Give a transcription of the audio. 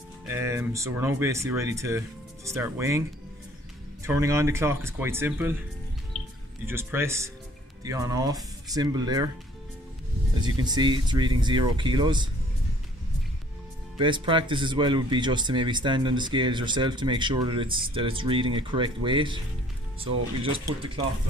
So we're now basically ready to start weighing. Turning on the clock is quite simple. You just press the on-off symbol there. As you can see, it's reading 0 kilos. Best practice as well would be just to maybe stand on the scales yourself to make sure that it's reading a correct weight. So we just put the clock